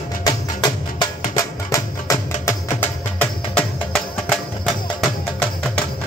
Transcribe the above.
(no speech)